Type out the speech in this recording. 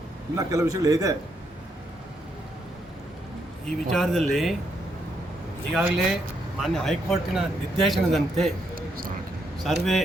ಇನ್ನು ಕೆಲವು ವಿಷಯಗಳು ಇದೆ. ಈ ವಿಚಾರದಲ್ಲಿ ಈಗಾಗಲೇ ಮಾನ್ಯ ಹೈಕೋರ್ಟಿನ ನಿರ್ದೇಶನದಂತೆ ಸರ್ವೆ.